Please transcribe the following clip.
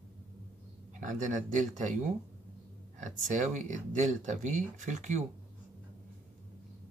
إحنا عندنا ال delta U هتساوي ال delta V في ال Q.